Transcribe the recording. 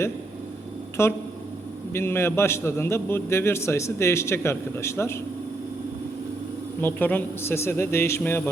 Tork binmeye başladığında bu devir sayısı değişecek arkadaşlar. Motorun sesi de değişmeye başlayacak.